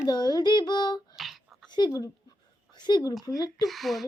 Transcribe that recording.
দোল দিব। শ্রী গুরু একটু পরে।